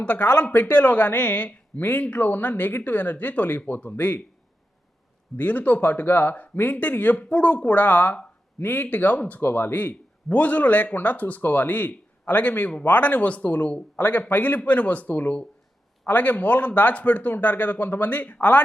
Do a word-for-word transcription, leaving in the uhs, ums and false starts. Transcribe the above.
కొంతకాలం పెట్టేలోగానే మీ ఇంట్లో ఉన్న నెగిటివ్ ఎనర్జీ తొలగిపోతుంది. దీనితో పాటుగా మీ ఇంటిని ఎప్పుడూ కూడా నీట్గా ఉంచుకోవాలి, బూజులు లేకుండా చూసుకోవాలి. అలాగే మీ వాడని వస్తువులు, అలాగే పగిలిపోయిన వస్తువులు, అలాగే మూలను దాచిపెడుతూ ఉంటారు కదా కొంతమంది, అలా.